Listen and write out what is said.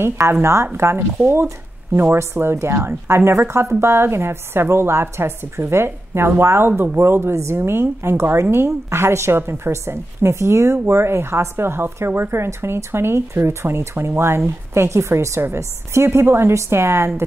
I have not gotten a cold nor slowed down. I've never caught the bug and have several lab tests to prove it. Now, while the world was Zooming and gardening, I had to show up in person. And if you were a hospital healthcare worker in 2020 through 2021, thank you for your service. Few people understand the